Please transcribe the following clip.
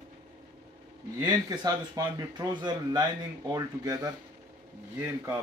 ये इनके साथ उस्मान भी trouser lining all together, ये इनका।